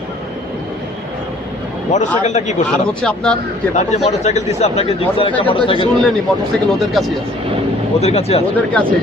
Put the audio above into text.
মোটরসাইকেলটা কি করছেন? আর হচ্ছে আপনার তার যে মোটরসাইকেল দিছে আপনাকে, জিক্সার একটা মোটরসাইকেল। শুনলেনই, মোটরসাইকেল ওদের কাছেই আছে। ওদের কাছে আছে। ওদের কাছে।